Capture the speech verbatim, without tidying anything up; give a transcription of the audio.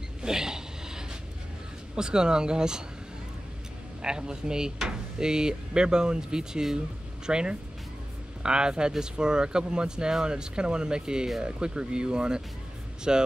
What's going on, guys? I have with me the Barebones V two trainer. I've had this for a couple months now, and I just kinda wanna make a, a quick review on it. So.